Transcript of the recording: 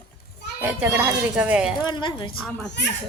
याच्याकडे हजरी कमी आहे. दोन भरायचे.